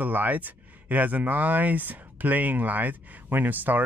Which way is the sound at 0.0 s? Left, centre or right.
Right.